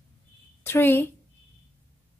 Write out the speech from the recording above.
3.